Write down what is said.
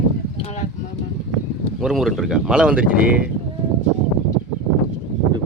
நல்லா இருக்கும். முறுமுறுன்னு இருக்கா? மழை வந்துருச்சுடி.